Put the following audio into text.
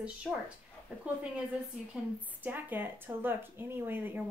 Short. The cool thing is you can stack it to look any way that you're